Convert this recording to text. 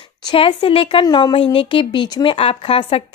6 से लेकर 9 महीने के बीच में आप खा सकते।